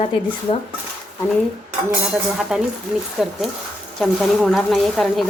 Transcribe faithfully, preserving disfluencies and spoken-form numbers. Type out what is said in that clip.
ते दिसलं आणि मी याला आता हातानेच मिक्स करते, चमच्याने होणार नाही आहे कारण हे.